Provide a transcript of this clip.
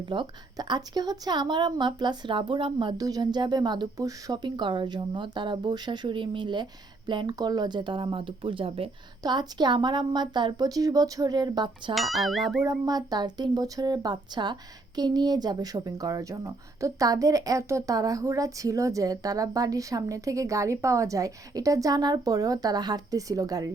Blog. তো আজকে হচ্ছে আমার আম্মা প্লাস রাবুর আম্মা দুজন যাবে মাধবপুর শপিং করার জন্য। তারা বউ শাশুড়ি মিলে প্ল্যান করলো যে তারা মাধবপুর যাবে। তো আজকে আমার আম্মা তার 25 বছরের বাচ্চা আর রাবুর আম্মা তার 3 বছরের বাচ্চাকে নিয়ে যাবে শপিং করার জন্য। তো তাদের এত তাড়াহুড়া ছিল যে তারা বাড়ির সামনে থেকে গাড়ি পাওয়া যায় এটা জানার পরেও তারা হাঁটতেছিল গাড়ির।